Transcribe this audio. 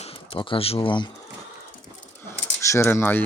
Покажу вам ширина.